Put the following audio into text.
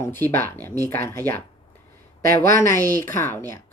ของชิบะเนี่ยมีการขยับ แต่ว่าในข่าวเนี่ย